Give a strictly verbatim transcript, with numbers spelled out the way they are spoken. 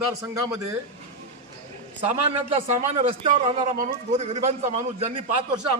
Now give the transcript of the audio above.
मतदारसंघामध्ये सामान्यातला सामान्य रस्त्यावर राहणारा माणूस, गोरगरिबांचा माणूस, ज्यांनी पाच वर्ष.